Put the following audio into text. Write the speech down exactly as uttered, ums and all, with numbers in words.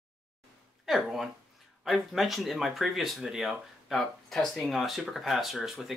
Hey everyone, I've mentioned in my previous video about testing uh, supercapacitors with a